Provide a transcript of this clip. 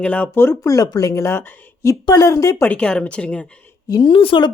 பொறுப்புள்ள பிள்ளைங்களா இப்போலேருந்தே படிக்க ஆரம்பிச்சிருங்க. இன்னும் சொல்ல.